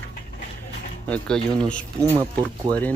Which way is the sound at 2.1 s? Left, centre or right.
Centre.